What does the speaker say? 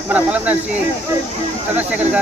మన పలమనేరు శ్రీ చంద్రశేఖర్ గారు.